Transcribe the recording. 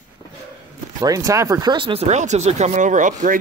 Right in time for Christmas, the relatives are coming over. Upgrade.